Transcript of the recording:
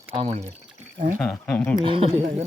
ആ മണി. മീനില്ലേ?